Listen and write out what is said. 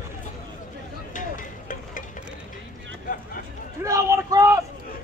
Two down, one across.